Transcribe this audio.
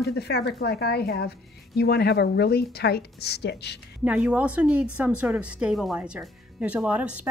To the fabric like I have, you want to have a really tight stitch. Now you also need some sort of stabilizer. There's a lot of